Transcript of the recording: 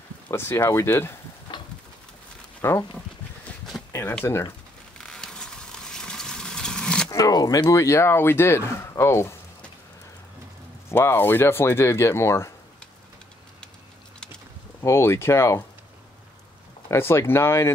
Let's see how we did. Oh, man, that's in there. Oh, maybe we, yeah, we did. Oh, wow, we definitely did get more. Holy cow. That's like 9.